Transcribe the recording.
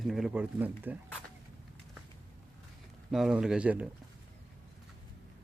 వేలు పడుతుంది అంతే. 400 గజాలు.